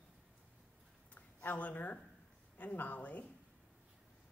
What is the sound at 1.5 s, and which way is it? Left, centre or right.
A woman's voice, left.